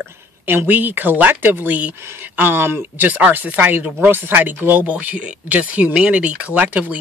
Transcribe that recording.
And we collectively, just our society, the world society, global, just humanity collectively.